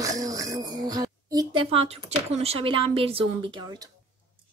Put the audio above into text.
İlk defa Türkçe konuşabilen bir zombi gördüm.